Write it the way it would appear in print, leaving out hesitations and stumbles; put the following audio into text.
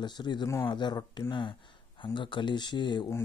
ಇದನ್ನು ಅದೇ ರೊಟ್ಟಿನ ಹಂಗೆ ಕಲಿಸಿ.